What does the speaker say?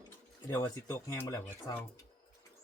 เดี๋ยวว่าสิตกแฮงบ่แล้วว่าเซา